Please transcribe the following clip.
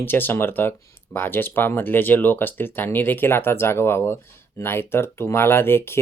समर्थक, भाजपामधले जे लोक असतील त्यांनी देखील आता जागं व्हावं, नाहीतर तुम्हाला देखील.